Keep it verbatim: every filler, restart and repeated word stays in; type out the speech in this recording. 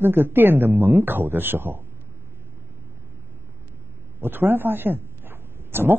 那个店的门口的时候，我突然发现，怎么？